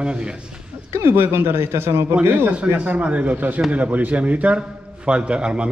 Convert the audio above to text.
Buenos días. ¿Qué me puede contar de estas armas? Porque bueno, estas son las armas de dotación de la Policía Militar. Falta armamento.